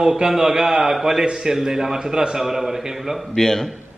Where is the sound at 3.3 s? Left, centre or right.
Centre.